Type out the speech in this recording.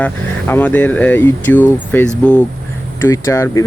আমাদের YouTube, Facebook, Twitter.